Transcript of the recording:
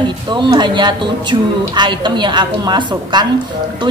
Hitung hanya 7 item yang aku masukkan.